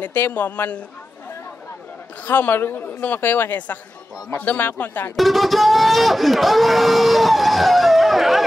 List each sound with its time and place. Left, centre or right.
0.0 s speech: left
2.2 s speech: left
5.1 s speech: centre